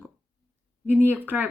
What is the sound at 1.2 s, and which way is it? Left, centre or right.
Speech, right.